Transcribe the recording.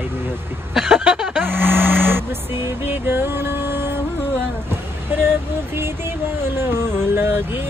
नहीं होती। रब से बेगाना हुआ, रब भी दीवाना लगे।